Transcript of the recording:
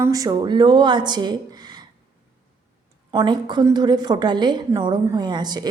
মাংস লো আছে অনেকক্ষণ ধরে ফোটালে নরম হয়ে আসে।